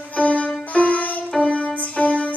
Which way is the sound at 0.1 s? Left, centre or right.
Left.